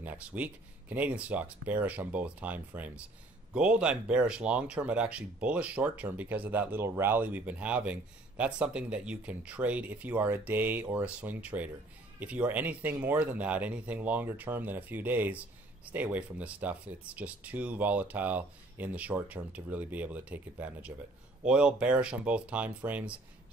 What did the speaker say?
Next week. Canadian stocks bearish on both time frames. Gold, I'm bearish long term, but actually bullish short term because of that little rally we've been having. That's something that you can trade if you are a day or a swing trader. If you are anything more than that, anything longer term than a few days, stay away from this stuff. It's just too volatile in the short term to really be able to take advantage of it. Oil, bearish on both time frames.